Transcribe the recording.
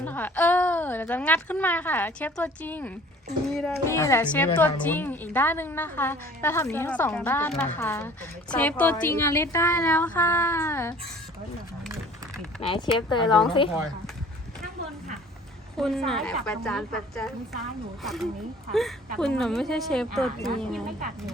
ค่ะ เออเดี๋ยวจะงัดขึ้นมาค่ะ เชฟตัวจริง นี่แหละเชฟตัวจริงอีกด้านหนึ่งนะคะแล้วทำนี้ทั้งสองด้านนะคะ เชฟตัวจริงอลิสได้แล้วค่ะ ไหนเชฟเตยลองสิ ข้างบนค่ะ คุณน่ะ ประจานประจาน มือซ้ายหนูจับตรงนี้ค่ะ คุณน่ะไม่ใช่เชฟตัวจริง ที่ไม่กัดหนู